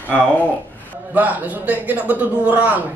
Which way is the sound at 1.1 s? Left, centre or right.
Right.